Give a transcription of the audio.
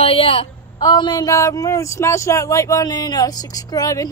Yeah. And remember to smash that like button and subscribe and